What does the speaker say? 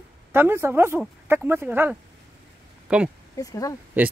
También sabroso. Está como este quesal. ¿Cómo? Es quesal.